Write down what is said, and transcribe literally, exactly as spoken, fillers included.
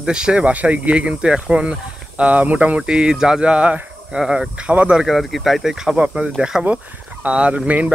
উদ্দেশ্যে বাসায় গিয়ে কিন্তু এখন মোটামুটি যা যা খাওয়া দরকার আর কি তাই তাই খাবো, আপনাদের দেখাবো। আর মেইন।